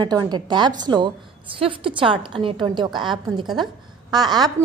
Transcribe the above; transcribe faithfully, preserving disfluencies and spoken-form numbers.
అటువంటి ట్యాబ్స్లో Swift chat అనేటువంటి ఒక యాప్ ఉంది కదా, ఆ యాప్ని.